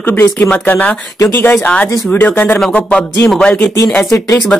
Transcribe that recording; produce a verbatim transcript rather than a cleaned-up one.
बिल्कुल भी स्किप मत करना, क्योंकि गाइस आज इस वीडियो के अंदर मैं आपको पबजी मोबाइल की तीन ऐसी ट्रिक्स।